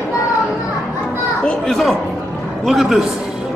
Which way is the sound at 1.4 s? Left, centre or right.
Centre.